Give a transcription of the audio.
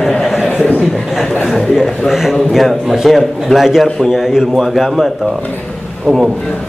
Ya, maksudnya belajar punya ilmu agama atau umum.